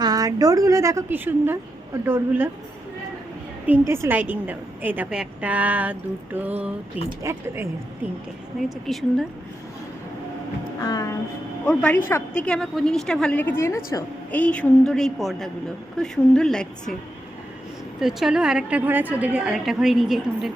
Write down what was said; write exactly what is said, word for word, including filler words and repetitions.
আর ডোরগুলো দেখো কি সুন্দর, ওর ডোরগুলো তিনটে স্লাইডিং ডোর। এই দেখো একটা, দুটো, তিনটে, একটা, এই তিনটে, দেখেছো কি সুন্দর। আর ওর বাড়ির সব থেকে আমার কোন জিনিসটা ভালো লেগেছে জানেছো? এই সুন্দর এই পর্দাগুলো খুব সুন্দর লাগছে। তো চলো আর একটা ঘর আছে ওদের, আর একটা ঘরে নিয়ে যাই তোমাদের।